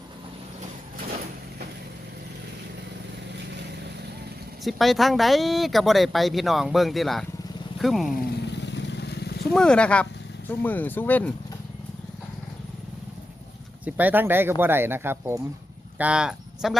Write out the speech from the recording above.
สิไปทางใดก็บ่ได้ไปพี่น้องเบิ่งติล่ะ ครึ้ม ซุมื้อนะครับซุมื้อซุเว็น สิไปทางใดก็บ่ได้นะครับผมกะสำหรับ